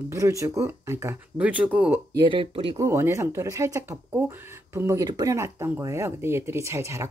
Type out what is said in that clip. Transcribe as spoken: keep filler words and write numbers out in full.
물을 주고, 그러니까 물 주고 얘를 뿌리고 원예상토를 살짝 덮고 분무기를 뿌려놨던 거예요. 근데 얘들이 잘 자랐고.